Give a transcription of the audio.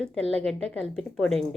తెల్లగడ్డ కలిపిన పొడి అండి.